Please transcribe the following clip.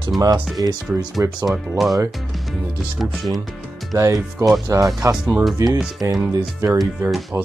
To Master Airscrews website below in the description. They've got customer reviews and there's very, very positive.